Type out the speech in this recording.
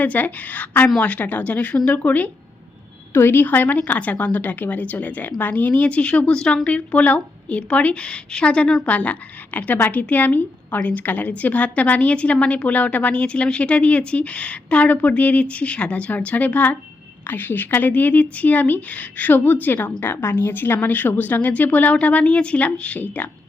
যায় আর মশলাটাও যেন সুন্দর করে তৈরি হয়, মানে কাঁচা গন্ধটা একেবারে চলে যায়। বানিয়ে নিয়েছি সবুজ রঙের পোলাও। এরপরে সাজানোর পালা। একটা বাটিতে আমি অরেঞ্জ কালারের যে ভাতটা বানিয়েছিলাম, মানে পোলাওটা বানিয়েছিলাম, সেটা দিয়েছি। তার উপর দিয়ে দিচ্ছি সাদা ঝরঝরে ভাত। আর শেষকালে দিয়ে দিচ্ছি আমি সবুজ যে রঙটা বানিয়েছিলাম, মানে সবুজ রঙের যে পোলাওটা বানিয়েছিলাম সেইটা।